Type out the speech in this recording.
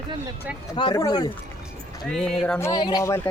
ट्रिपमध्ये मी मित्रांनो मोबाईल.